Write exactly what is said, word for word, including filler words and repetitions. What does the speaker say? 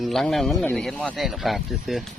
หลังนั้นมันนั่น เห็นมอไซค์หรอ ขาดซื่อ